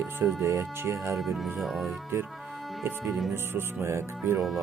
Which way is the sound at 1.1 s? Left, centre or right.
Centre.